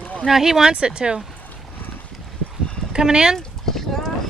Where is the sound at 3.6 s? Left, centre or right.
Centre.